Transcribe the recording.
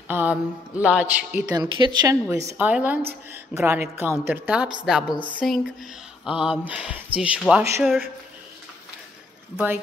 Large eat-in kitchen with island, granite countertops, double sink, dishwasher by